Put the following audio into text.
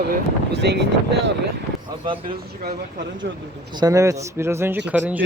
Abi bu zenginlik ne abi? Abi ben biraz önce galiba karınca öldürdüm. Çok fazla. Sen evet biraz önce karınca.